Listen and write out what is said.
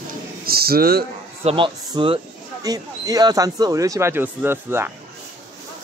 十什么十一一二三四五六七八九十的十啊？